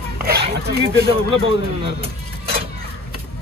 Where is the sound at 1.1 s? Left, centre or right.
Centre.